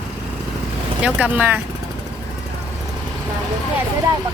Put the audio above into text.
เดี๋ยวกลับมา เนี่ยจะได้.